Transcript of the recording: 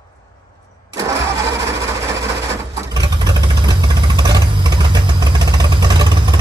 (no speech)